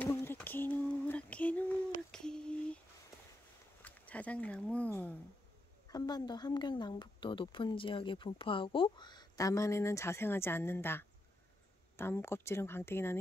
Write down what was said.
노랗게 노랗게 노랗게. 자작나무. 한반도 함경남북도 높은 지역에 분포하고 남한에는 자생하지 않는다. 나무 껍질은 광택이 나는.